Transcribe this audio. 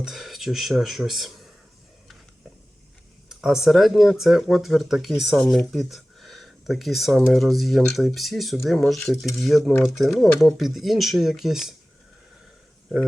Чи ще щось. А середнє — це отвір такий самий під такий самий роз'єм Type-C. Сюди можете під'єднувати, ну, або під інший якийсь.